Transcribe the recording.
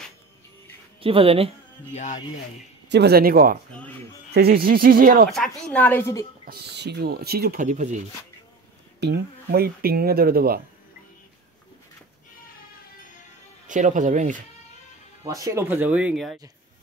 ꯁꯤ ꯐꯖꯅꯤ। ꯌꯥꯗꯤ ꯌꯥꯏ। ꯁꯤ ꯐꯖꯅꯤꯀꯣ। ꯁꯤ ꯁꯦꯠꯂꯣ। ꯃꯆꯥ ꯊꯤ ꯅꯥꯜꯂꯦ ꯁꯤꯗꯤ। ꯑꯁ, ꯁꯤꯁꯨ ꯐꯗꯤ ꯐꯖꯩ। ꯄꯤꯡ ꯃꯣꯏ ꯄꯤꯡ ꯑꯗꯨꯔ ꯑꯗꯨꯕ ꯁꯦꯠꯂꯣ ꯐꯖꯕ꯭ꯔꯥ ꯌꯦꯡꯒꯦꯁꯦ। ꯋꯥ ꯁꯦꯠꯂꯣ ꯐꯖꯕ ꯌꯦꯡꯒꯦ ꯍꯥꯏꯁꯦ।